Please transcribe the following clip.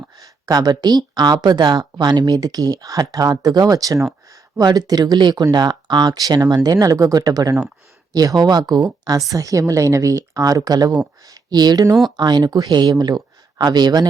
కాబట్టి ఆపద వాని మీదికి హఠాత్తుగా వచ్చును. వాడు తిరుగులేకుండా ఆ క్షణమందే నలుగగొట్టబడును. యెహోవాకు అసహ్యములైనవి 6 కలవు, 7ను ఆయనకు హేయములు. అవేవన?